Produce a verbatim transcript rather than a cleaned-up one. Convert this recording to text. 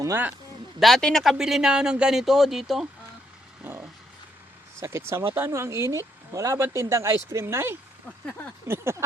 Nga. Dati nakabili na ako ng ganito dito. Oo. Sakit sa mata, no? Ang init. Wala bang tindang ice cream, Nay?